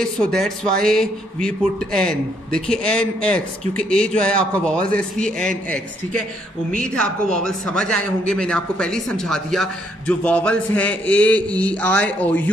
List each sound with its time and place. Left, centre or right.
0.0 s a man's voice: centre
6.7 s a man's voice: centre